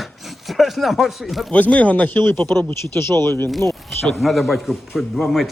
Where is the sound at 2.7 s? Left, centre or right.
Left.